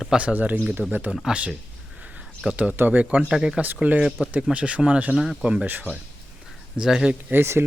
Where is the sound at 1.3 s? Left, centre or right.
Centre.